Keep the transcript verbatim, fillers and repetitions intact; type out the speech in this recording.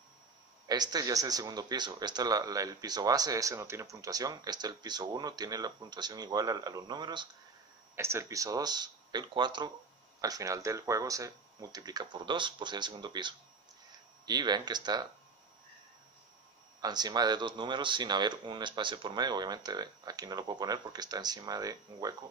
Este ya es el segundo piso. Este es la, la, el piso base, este no tiene puntuación. Este es el piso uno, tiene la puntuación igual a, a los números. Este es el piso dos. El cuatro al final del juego se multiplica por dos por ser el segundo piso. Y vean que está encima de dos números sin haber un espacio por medio. Obviamente aquí no lo puedo poner porque está encima de un hueco.